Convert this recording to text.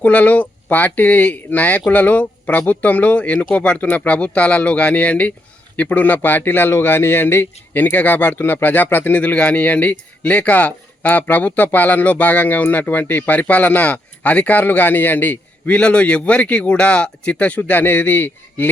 నాయకులలో, party నాయకులలో, ప్రభుత్వంలో ఎన్నుకోబడుతున్న ప్రభుత్వాలలో కానివ్వండి, ఇప్పుడున్న పార్టీలలో కానివ్వండి, ఎన్నిక కాబడుతున్న ప్రజాప్రతినిధులు కానివ్వండి, లేక ప్రభుత్వ పాలనలో భాగంగా ఉన్నటువంటి పరిపాలన అధికారులు కానివ్వండి, వీళ్ళలో ఎవ్వరికీ కూడా చిత్తశుద్ధి అనేది.